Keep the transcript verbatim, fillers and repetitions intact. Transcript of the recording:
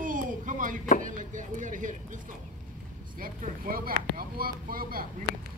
Come on, you can't end like that. We gotta hit it. Let's go. Step turn, coil back, elbow up, coil back. Bring.